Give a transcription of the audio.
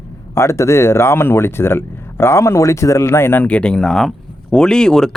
அடுத்தது ராமன் ஒளிச்சிதறல். ராமன் ஒளிச்சிதறல்னால் என்னன்னு கேட்டிங்கன்னா, ஒளி ஒரு